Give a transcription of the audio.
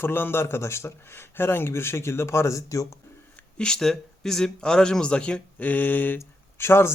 Sıfırlandı arkadaşlar. Herhangi bir şekilde parazit yok. İşte bizim aracımızdaki şarj.